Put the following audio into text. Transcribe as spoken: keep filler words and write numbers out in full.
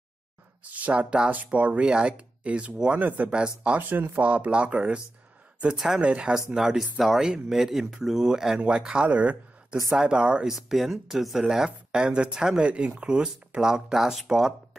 Short Dashboard React is one of the best options for bloggers. The template has no design, made in blue and white color. The sidebar is pinned to the left, and the template includes blog dashboard.